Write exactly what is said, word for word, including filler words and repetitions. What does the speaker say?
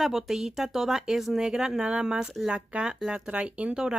La botellita toda es negra, nada más la K la trae en dorado.